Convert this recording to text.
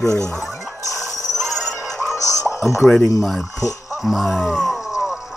Upgrading my.